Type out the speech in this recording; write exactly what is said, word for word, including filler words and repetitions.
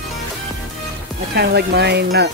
I kind of like mine.